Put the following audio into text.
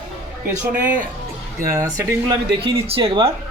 পেছনে সেটিংগুলো আমি দেখিয়ে নিচ্ছি একবার।